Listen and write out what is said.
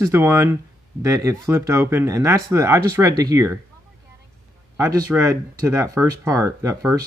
Is the one that it flipped open, and that's the, I just read to here. I just read to that first part, that first.